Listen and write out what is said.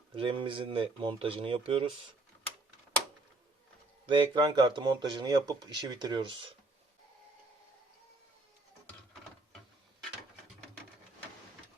RAM'imizin de montajını yapıyoruz. Ve ekran kartı montajını yapıp işi bitiriyoruz.